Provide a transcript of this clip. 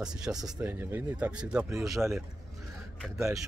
Сейчас состояние войны. Так всегда приезжали, когда еще.